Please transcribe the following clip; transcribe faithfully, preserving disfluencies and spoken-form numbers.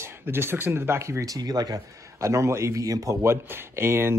That just hooks into the back of your T V like a, a normal A V input would. And